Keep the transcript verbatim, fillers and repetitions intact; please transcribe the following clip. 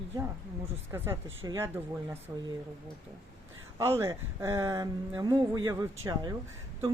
Я можу сказати, що я довольна своєю роботою. Але е, мову я вивчаю, тому.